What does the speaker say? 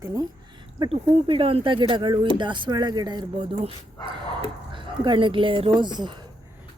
But who ಬಿಡೋವಂಥ ಗಿಡಗಳು, ಈ ದಾಸವಾಳ ಗಿಡ ಇರ್ಬೋದು, ಗಣಗ್ಲೆ, ರೋಸ್.